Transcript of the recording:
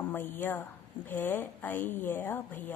मैया, भै आई या भैया।